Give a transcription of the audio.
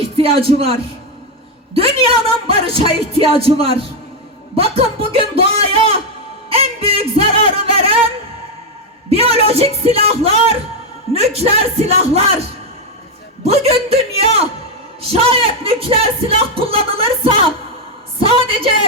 İhtiyacı var. Dünyanın barışa ihtiyacı var. Bakın bugün doğaya en büyük zararı veren biyolojik silahlar, nükleer silahlar. Bugün dünya şayet nükleer silah kullanılırsa sadece